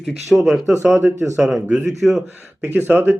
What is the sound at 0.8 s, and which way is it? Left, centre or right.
Speech, right.